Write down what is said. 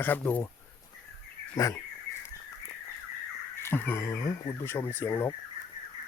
นะครับดู นั่น คุณผู้ชมเสียงนก